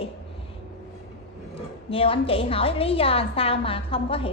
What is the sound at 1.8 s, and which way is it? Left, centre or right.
A woman's voice, left.